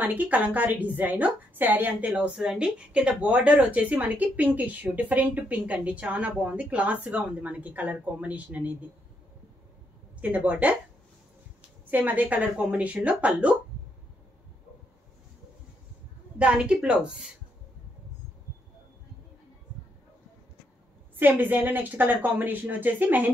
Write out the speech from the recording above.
మనకి కలంకారీ డిజైన్ శారీ అంతే ఇలా వస్తుందండి. కింద బార్డర్ వచ్చేసి మనకి pink issue, different pink అండి, చాలా బాగుంది, క్లాస్ గా ఉంది మనకి కలర్ కాంబినేషన్ అనేది. కింద బార్డర్ సేమ్ అదే కలర్ కాంబినేషన్ లో పళ్ళు, దానికి blouse same design లో next colour combination వచ్చేసి మెహందీ.